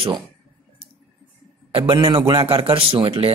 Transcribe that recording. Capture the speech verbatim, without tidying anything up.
એ બંનેનો ગુણાકાર કરશું એટલે.